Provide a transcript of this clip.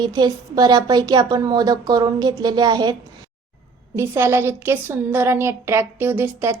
इथे बऱ्यापैकी आपण मोदक करून घेतलेले आहेत. दिसायला जितके सुंदर आणि अट्रॅक्टिव्ह दिसतात.